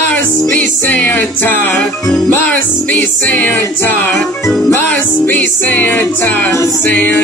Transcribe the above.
Must be Santa, must be Santa, must be Santa, Santa.